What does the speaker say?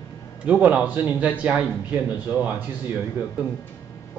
如果老师您在加影片的时候啊，其实有一个更。